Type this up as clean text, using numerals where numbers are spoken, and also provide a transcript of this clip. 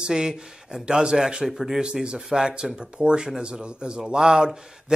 And does actually produce these effects in proportion as it allowed.